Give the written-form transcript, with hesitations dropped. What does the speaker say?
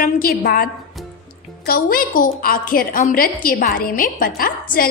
के बाद कौवे को आखिर अमृत के बारे में पता चल।